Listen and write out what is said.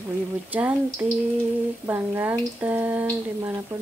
Ibu-ibu cantik, bang ganteng, dimanapun.